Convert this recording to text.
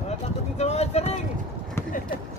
Takot din sa mga saring.